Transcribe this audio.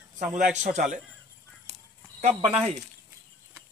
सामुदायिक शौचालय। कब बना है ये?